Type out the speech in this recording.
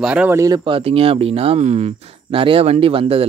வர வழியில் பார்த்தீங்க அப்படின்னா நிறையா வண்டி வந்ததில்லை.